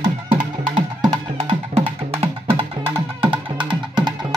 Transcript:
(no speech)